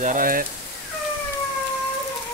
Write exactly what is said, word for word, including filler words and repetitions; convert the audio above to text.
जा रहा है।